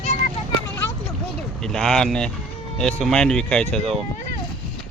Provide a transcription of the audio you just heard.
એટલે હા, ને એ શું માંડવી ખાય છે જો.